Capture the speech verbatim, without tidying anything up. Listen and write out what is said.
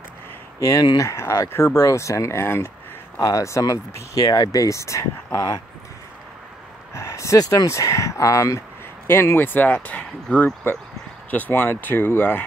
In uh, Kerberos and, and uh, some of the P K I-based uh, systems um, in with that group, but just wanted to uh,